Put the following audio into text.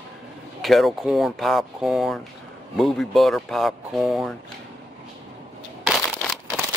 Kettle corn popcorn, movie butter popcorn.